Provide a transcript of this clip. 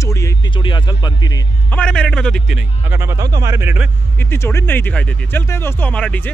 चौड़ी है, इतनी चौड़ी आजकल बनती नहीं है, हमारे मेरठ में तो दिखती नहीं। अगर मैं बताऊं तो हमारे मेरठ में इतनी चौड़ी नहीं दिखाई देती है। चलते हैं दोस्तों, हमारा डीजे।